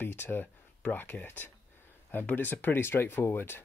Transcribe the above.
Beta bracket. But it's a pretty straightforward.